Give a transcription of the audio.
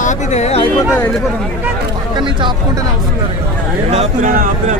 ఆపితే అయిపోతుంది, వెళ్ళిపోతుంది. పక్క నుంచి ఆపుకుంటూనే వస్తున్నారు.